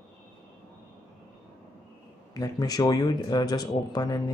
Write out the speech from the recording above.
Let me show you. Just open any.